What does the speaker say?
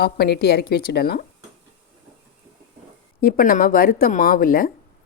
Of பண்ணிவிட்டு இறக்கி வச்சிடலாம். இப்போ நம்ம வறுத்த மாவில்